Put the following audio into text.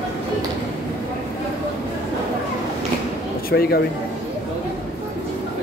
Which way are you going?